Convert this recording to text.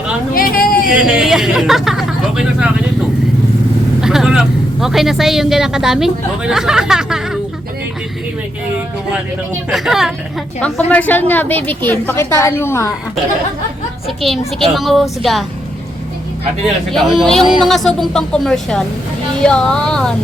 Ano? Yay! Okay na sa akin ito. Masarap. Okay na sa'yo yung ganang kadami? Okay na sa akin ito. Pagkaikitingin may kay kumali ng Pang commercial nga, Baby Kim. Pakitaan mo nga. Si Kim ang huhusga. Ate nila, si Yung mga subong pang commercial. Yan.